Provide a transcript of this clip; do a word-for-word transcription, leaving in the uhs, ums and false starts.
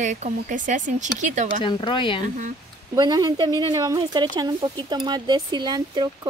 Como que se hacen chiquitos, ¿va? Se enrollan. Ajá. Bueno, gente, miren, le vamos a estar echando un poquito más de cilantro.